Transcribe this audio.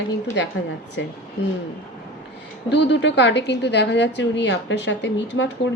কিন্তু দেখা যাচ্ছে। দুটো কার্ডে কিন্তু দেখা যাচ্ছে উনি আপনার সাথে মিটমাট।